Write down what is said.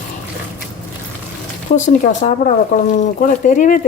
பூசணிக்காய் சாப்பிடாத குழந்தைங்க கூட தெரியவே.